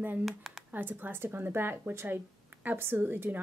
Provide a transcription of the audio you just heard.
Then it's a plastic on the back, which I absolutely do not.